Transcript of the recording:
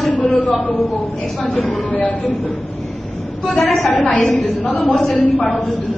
बोलो तो आप लोगों को एक्सपेंशन बोलो या जो भी बोलो। तो then I started my ISP business. Now the most challenging part of this business.